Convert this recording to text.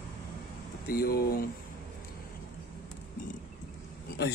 Pati yung ay.